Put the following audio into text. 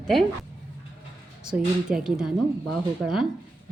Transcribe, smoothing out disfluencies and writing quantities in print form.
So ಈ ರೀತಿಯಾಗಿ ನಾನು ಬಾಹುಗಳ.